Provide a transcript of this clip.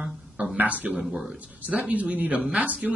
are masculine words. So that means we need a masculine